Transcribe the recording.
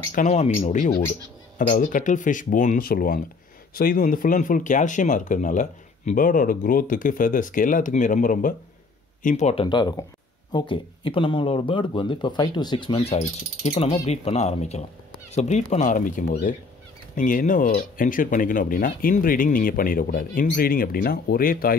கனவா மீனுடைய ஓடு, அதாவது கட்டில் ஃபிஷ் போன்னு சொல்லுவாங்க. ஸோ இது வந்து full and full கால்சியமாக இருக்கிறதுனால பேர்டோட க்ரோத்துக்கு, ஃபெதர்ஸ்க்கு எல்லாத்துக்குமே ரொம்ப ரொம்ப இம்பார்ட்டண்ட்டாக இருக்கும். ஓகே, இப்போ நம்மளோட பேர்டுக்கு வந்து இப்போ 5 to 6 months ஆயிடுச்சு. இப்போ நம்ம ப்ரீட் பண்ண ஆரம்பிக்கலாம். ஸோ ப்ரீட் பண்ண ஆரம்பிக்கும் போது நீங்கள் என்ன என்ஷூர் பண்ணிக்கணும் அப்படின்னா, இன்ப்ரீடிங் நீங்கள் பண்ணிடக்கூடாது. இன்ப்ரீடிங் அப்படின்னா ஒரே தாய்